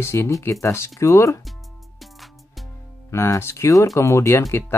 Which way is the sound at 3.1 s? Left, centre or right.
Left.